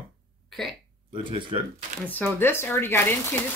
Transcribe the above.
Okay. They taste good. And so this I already got into. This